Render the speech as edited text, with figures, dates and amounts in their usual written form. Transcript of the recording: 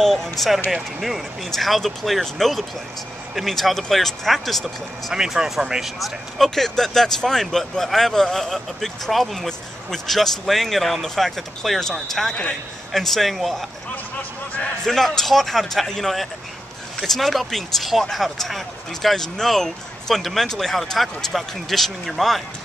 On Saturday afternoon. It means how the players know the plays. It means how the players practice the plays. I mean, from a formation standpoint. Okay, that's fine, but I have a big problem with just laying it on the fact that the players aren't tackling and saying, well, they're not taught how to tackle. You know, it's not about being taught how to tackle. These guys know fundamentally how to tackle. It's about conditioning your mind.